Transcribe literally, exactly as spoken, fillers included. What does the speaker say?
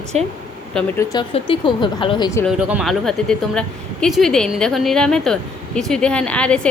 টমেটোর চপ সত্যি খুব ভালো হয়েছিল। ওইরকম আলু ভাতে দিয়ে তোমরা কিছুই দেয়নি, দেখো নিরামে তো কিছুই দেয়নি। আর এসে।